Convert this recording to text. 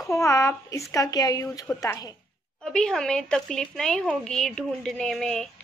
देखो आप इसका क्या यूज होता है। अभी हमें तकलीफ नहीं होगी ढूंढने में।